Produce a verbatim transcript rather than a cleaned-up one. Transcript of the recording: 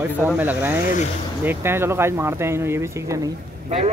Form में लग रहे हैं ये भी, देखते हैं। चलो गाइस मारते हैं इन्हों, ये भी सीखते नहीं।